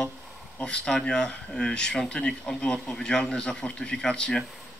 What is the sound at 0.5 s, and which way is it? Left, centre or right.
Speech, centre.